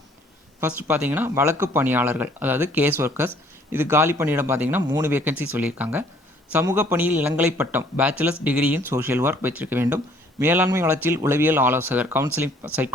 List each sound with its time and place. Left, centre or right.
0.6 s speech: centre